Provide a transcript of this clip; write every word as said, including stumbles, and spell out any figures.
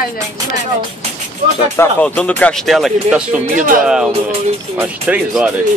Gente, né? Só tá faltando o Castelo aqui, tá sumido há umas, umas três horas.